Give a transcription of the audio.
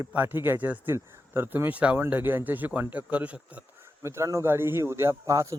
पाठी घ्यायची असतील तर तुम्ही श्रावण ढगे यांच्याशी कॉन्टॅक्ट करू शकतात. मित्रांनो, गाडी ही उद्या 5.